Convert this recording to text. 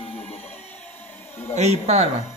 Eipala.